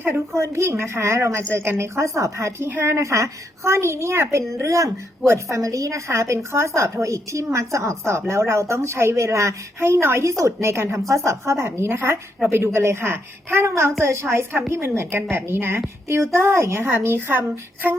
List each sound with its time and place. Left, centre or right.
0.3 s a woman's voice: right
2.6 s a woman's voice: right
10.2 s a woman's voice: right